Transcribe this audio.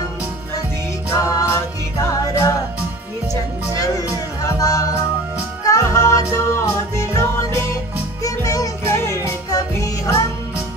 नदी का किनारा, ये चंचल हवा, कहा दो दिलों ने कि मिलकर कभी हम।